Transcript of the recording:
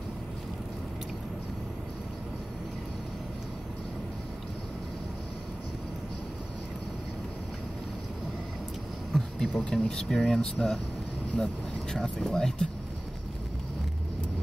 People can experience the traffic light.